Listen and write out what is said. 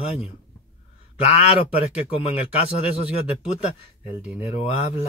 Años. Claro, pero es que como en el caso de esos hijos de puta, el dinero habla.